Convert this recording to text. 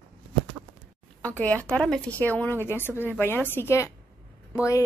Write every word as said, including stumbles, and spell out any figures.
Ok, hasta ahora me fijé uno que tiene subs en español, así que voy.